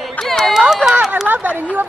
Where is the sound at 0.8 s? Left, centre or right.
Right.